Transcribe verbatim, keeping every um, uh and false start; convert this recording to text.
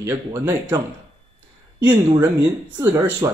别国内政的，印度人民自个儿选。